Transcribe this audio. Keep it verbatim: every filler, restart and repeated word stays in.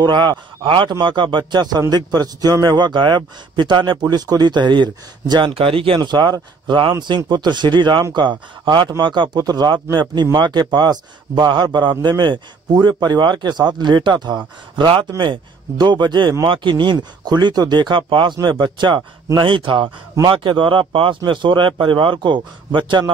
रहा आठ माह का बच्चा संदिग्ध परिस्थितियों में हुआ गायब, पिता ने पुलिस को दी तहरीर। जानकारी के अनुसार राम सिंह पुत्र श्री राम का आठ माह का पुत्र रात में अपनी मां के पास बाहर बरामदे में पूरे परिवार के साथ लेटा था। रात में दो बजे मां की नींद खुली तो देखा पास में बच्चा नहीं था। मां के द्वारा पास में सो रहे परिवार को बच्चा न।